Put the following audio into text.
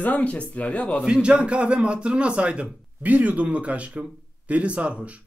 Ceza mı kestiler ya bu adamı? Fincan kahvem hatırına saydım. Bir yudumluk aşkım, deli sarhoş.